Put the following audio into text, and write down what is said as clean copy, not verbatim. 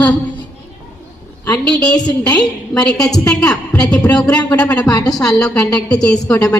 అన్ని డేస్ ఉంటాయి. మరి ఖచ్చితంగా ప్రతి ప్రోగ్రాం కూడా మన పాఠశాలలో కండక్ట్ చేసుకోవడం.